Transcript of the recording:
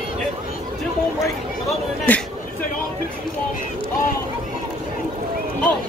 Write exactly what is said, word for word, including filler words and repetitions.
It just won't break it. But other than that, you take all the pictures you want. Um, oh.